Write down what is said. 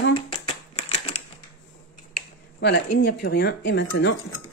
Voilà, il n'y a plus rien. Et maintenant,